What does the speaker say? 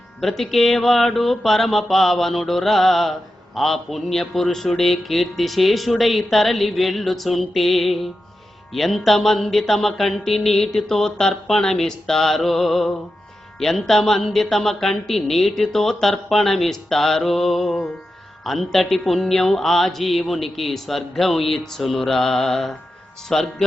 బ్రతికేవాడు పరమ పావనుడురా. ఆ పుణ్యపురుషుడే కీర్తిశేషుడై తరలి వెళ్ళుచుంటే ఎంతమంది తమ కంటి నీటితో తర్పణమిస్తారో, ఎంతమంది తమ కంటి నీటితో తర్పణమిస్తారో అంతటి పుణ్యం ఆ జీవునికి స్వర్గం ఇచ్చునురా. స్వర్గ.